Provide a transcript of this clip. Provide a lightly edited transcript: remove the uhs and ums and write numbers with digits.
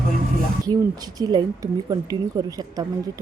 ही उंचीची लाईन तुम्ही कंटिन्यू करू शकता, म्हणजे.